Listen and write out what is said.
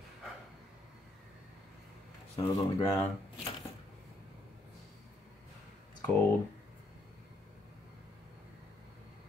Snow's on the ground. It's cold.